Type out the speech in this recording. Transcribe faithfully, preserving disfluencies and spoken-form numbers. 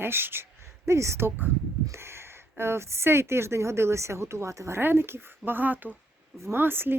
Лещ, невісток. Е, В цей тиждень годилося готувати вареників багато, в маслі.